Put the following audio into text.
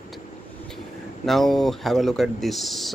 Now have a look at this.